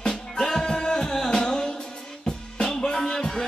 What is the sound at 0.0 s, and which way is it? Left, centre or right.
Music, centre.